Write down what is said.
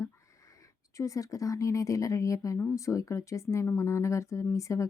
చూసారు కదా, నేనైతే ఇలా రెడీ అయిపోయాను. సో ఇక్కడ వచ్చేసి నేను మా నాన్నగారితో మీ సేవ.